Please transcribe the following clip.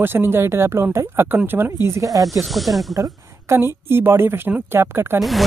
Motion ninja editor యాప్లో ఉంటాయి, అక్కడ నుంచి మనం ఈజీగా యాడ్ చేసుకోవచ్చు అని అనుకుంటారు. కానీ ఈ బాడీ ఎఫెక్ట్స్ నేను క్యాప్ కట్ కానీ.